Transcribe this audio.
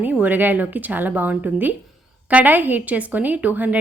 ఊరగాయలోకి చాలా బాగుంటుంది. కడాయి హీట్ చేసుకొని 200